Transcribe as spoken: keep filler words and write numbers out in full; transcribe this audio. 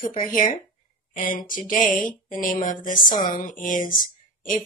Cooper here, and today the name of the song is If.